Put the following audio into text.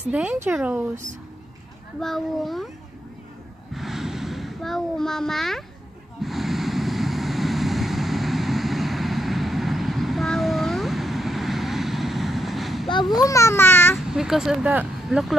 It's dangerous. Warum? Warum, Mama? Warum? Warum, Mama? Because of the look.